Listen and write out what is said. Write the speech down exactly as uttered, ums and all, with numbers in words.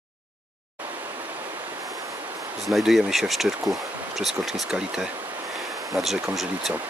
Znajdujemy się w Szczyrku przy skoczni Skalite nad rzeką Żylicą.